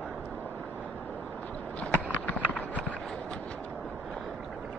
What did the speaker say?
(no speech)